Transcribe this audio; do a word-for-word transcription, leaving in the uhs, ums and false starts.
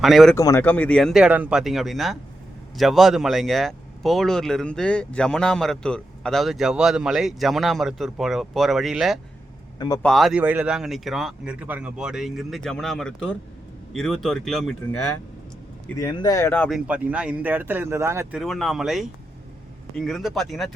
அனைவருக்கும் வணக்கம். இது எந்த இடம்னு பார்த்தீங்க அப்படின்னா ஜவ்வாது மலைங்க. போலூர்லேருந்து ஜமுனாமரத்தூர், அதாவது ஜவ்வாது மலை ஜமுனாமரத்தூர் போகிற போகிற வழியில் நம்ம பாதி வழியில் தாங்க நிற்கிறோம். இங்கே இருக்க பாருங்கள் போர்டு. இங்கேருந்து ஜமுனாமரத்தூர் இருபத்தோரு கிலோமீட்டருங்க. இது எந்த இடம் அப்படின்னு பார்த்தீங்கன்னா இந்த இடத்துல இருந்து தாங்க திருவண்ணாமலை. இங்கேருந்து பார்த்தீங்கன்னா.